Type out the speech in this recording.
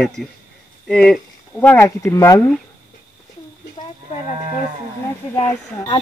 Yo. E ou pa ka kite m mari w? M pa kwè l ap posib non ti gason.